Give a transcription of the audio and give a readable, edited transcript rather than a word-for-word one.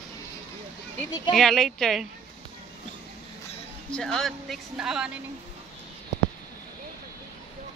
Didi ka. Yeah, later. Siya, oh, text na awa ni.